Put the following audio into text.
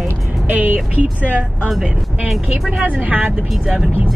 A pizza oven. And Capron hasn't had the pizza oven pizza.